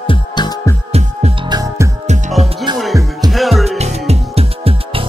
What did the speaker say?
Undoing the carries.